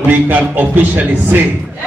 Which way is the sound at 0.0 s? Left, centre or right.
Right.